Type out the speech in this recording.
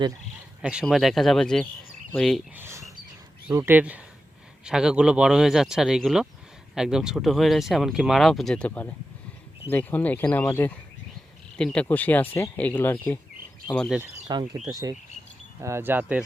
এক সময় দেখা যাবে যে ওই রুটের শাখাগুলো বড় হয়ে যাচ্ছে আর এইগুলো একদম ছোট হয়ে রয়েছে, এমনকি মারাও যেতে পারে। দেখুন এখানে আমাদের তিনটা কুশি আছে, এগুলো আর কি আমাদের কাঙ্ক্ষিত সেই জাতের।